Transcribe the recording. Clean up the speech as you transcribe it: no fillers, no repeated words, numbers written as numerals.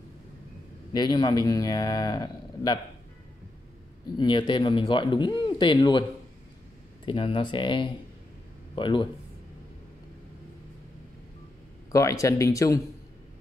Nếu như mà mình đặt nhiều tên mà mình gọi đúng tên luôn thì nó sẽ gọi luôn. Gọi Trần Đình Trung.